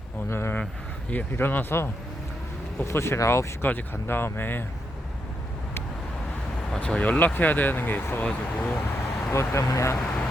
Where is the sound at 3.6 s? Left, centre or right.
Left.